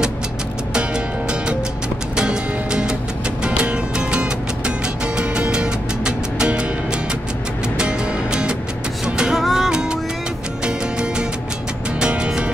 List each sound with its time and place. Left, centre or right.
0.7 s music: centre
7.7 s music: centre
9.4 s music: centre
9.7 s music: centre